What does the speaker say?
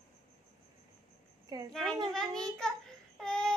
कैसा नानी मम्मी को।